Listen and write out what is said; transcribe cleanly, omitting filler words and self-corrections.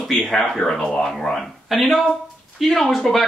Be happier in the long run. And you know, you can always go back.